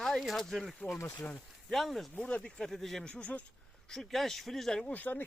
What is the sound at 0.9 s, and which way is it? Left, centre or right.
Speech, left.